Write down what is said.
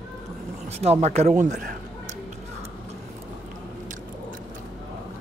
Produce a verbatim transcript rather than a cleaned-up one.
Snabbmakaroner.